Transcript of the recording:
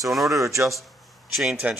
So in order to adjust chain tension,